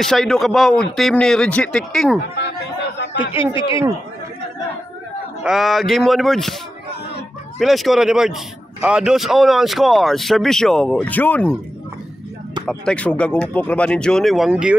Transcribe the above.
Saido Kabaw team ni Reggie Tiking. Tiking, Tiking. Game 1 Birds. Pila score ni Birds? 2-1 ang score. Servisyo, June. Patek sugag umpok na ba ni June? Wanggi.